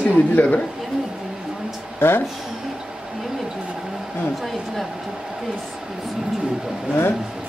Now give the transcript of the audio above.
Si je dis le vrai? Hein? Hein?